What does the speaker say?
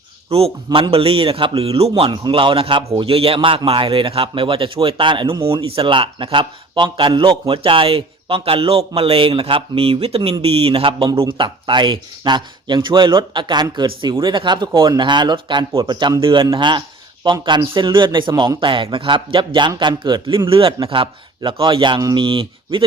ลูกมัลเบอร์รี่นะครับหรือลูกหม่อนของเรานะครับโหเยอะแยะมากมายเลยนะครับ ไม่ว่าจะช่วยต้านอนุมูลอิสระนะครับ ป้องกันโรคหัวใจ ป้องกันโรคมะเร็งนะครับ มีวิตามิน B นะครับบำรุงตับไตนะยังช่วยลดอาการเกิดสิวด้วยนะครับ ทุกคนนะฮะลดการปวดประจำเดือนนะฮะป้องกันเส้นเลือดในสมองแตกนะครับ ยับยั้งการเกิดลิ่มเลือดนะครับ แล้วก็ยังมีวิตา